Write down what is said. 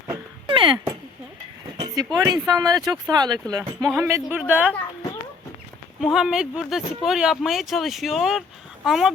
Değil mi? Spor insanlara çok sağlıklı. Muhammed burada spor yapmaya çalışıyor ama.